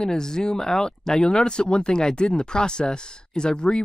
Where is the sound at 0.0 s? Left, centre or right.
Left.